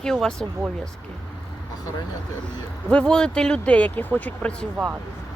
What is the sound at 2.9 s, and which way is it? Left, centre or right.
Speech, centre.